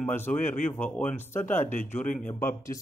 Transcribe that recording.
Mazowe River on Saturday during a baptism.